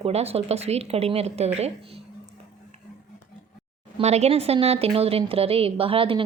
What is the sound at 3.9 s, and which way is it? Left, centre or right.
A woman's voice, right.